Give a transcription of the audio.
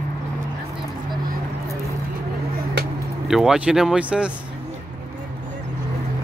You're watching it, Moises?